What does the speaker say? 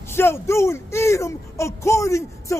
Shall do in Edom according to